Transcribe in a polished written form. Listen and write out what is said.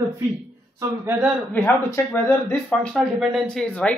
Fee. So whether we have to check whether this functional dependency is right.